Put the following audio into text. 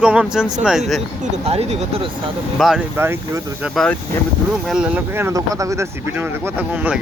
Common sense নাই যে। তুই তো বাড়ি দিকে তোর বাড়ি বাড়ি কি হতো, বাড়ি আমি রুম এলে লোক এনে তো কথা কইতাছি, ভিডিওর মধ্যে কথা কম লাগে।